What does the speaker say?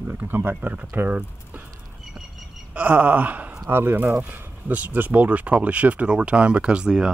Maybe I can come back better prepared. Oddly enough, this boulder's probably shifted over time because the